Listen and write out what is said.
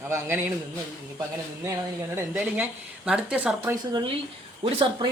അപ്പോൾ അങ്ങനെയാണ് നിന്നത്. ഇനിയിപ്പോൾ അങ്ങനെ നിന്നതാണെന്ന് എനിക്ക് കണ്ടിട്ട് എന്തായാലും ഞാൻ നടത്തിയ സർപ്രൈസുകളിൽ ഒരു സർപ്രൈസ്.